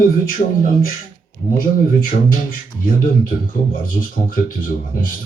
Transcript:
Wyciągnąć jeden tylko bardzo skonkretyzowany.